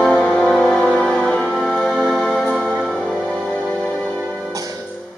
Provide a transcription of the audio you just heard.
(no speech)